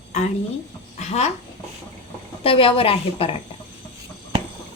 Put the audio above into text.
आणि हा तव्यावर आहे पराठा.